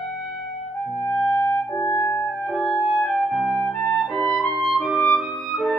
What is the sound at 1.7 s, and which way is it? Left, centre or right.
Clarinet, centre.